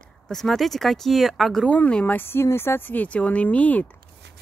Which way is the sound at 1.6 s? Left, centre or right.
Centre.